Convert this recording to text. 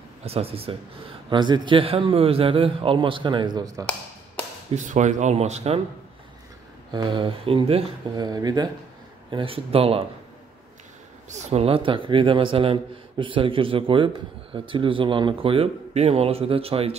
Asosiysi. Rozetka hamma o'zlari almashgan, aziz do'stlar. 100% almashgan. Endi bu yerda yana shu dalan. Bismillah, так, bu yerda masalan ustal kursi qo'yib, televizorlarni qo'yib, bemalol shu yerda choy.